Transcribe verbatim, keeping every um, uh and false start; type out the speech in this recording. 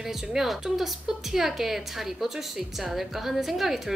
해주면 좀 더 스포티하게 잘 입어줄 수 있지 않을까 하는 생각이.